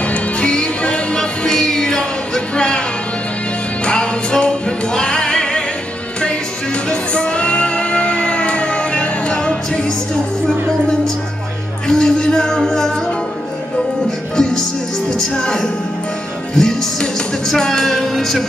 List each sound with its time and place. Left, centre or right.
0.0 s music: left
3.8 s music: centre
11.9 s music: centre
14.3 s music: centre